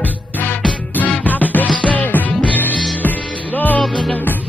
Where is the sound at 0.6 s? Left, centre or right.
Centre.